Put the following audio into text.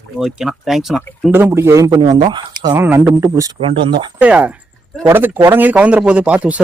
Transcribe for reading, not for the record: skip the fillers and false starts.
ஓகேண்ணா, தேங்க்ஸ்ண்ணா. நண்டு தான் பிடிக்க எய்ம் பண்ணி வந்தோம். ஸோ அதனால நண்டு மட்டும் பிடிச்சிட்டு போலான்ட்டு வந்தோம். குடத்துக்கு குடங்கு கவுந்துற போது பார்த்து.